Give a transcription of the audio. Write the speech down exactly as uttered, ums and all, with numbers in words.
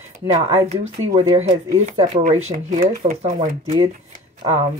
Now, I do see where there has is separation here. So someone did um,